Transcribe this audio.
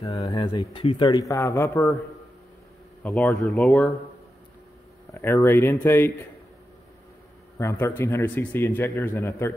Has a 235 upper, a larger lower, Airaid intake, around 1300 cc injectors, and a